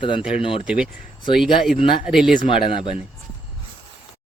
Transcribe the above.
ಅಂತ ಹೇಳಿ ನೋಡ್ತೀವಿ. ಸೊ ಈಗ ಇದನ್ನ ರಿಲೀಸ್ ಮಾಡೋಣ ಬನ್ನಿ.